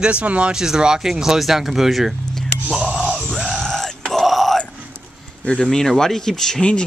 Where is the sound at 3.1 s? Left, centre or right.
Centre.